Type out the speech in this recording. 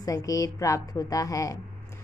संकेत प्राप्त होता है।